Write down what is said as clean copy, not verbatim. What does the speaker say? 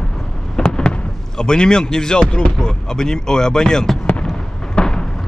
Абонемент не взял трубку. Абонент.